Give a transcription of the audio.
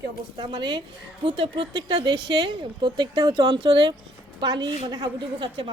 কি অবস্থা, মানে প্রত্যেকটা দেশে প্রত্যেকটা হচ্ছে অঞ্চলে পানি মানে হাবুডুবু খাচ্ছে।